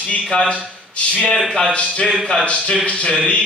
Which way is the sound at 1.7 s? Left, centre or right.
Left.